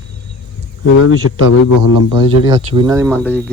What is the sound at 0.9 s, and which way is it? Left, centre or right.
Speech, left.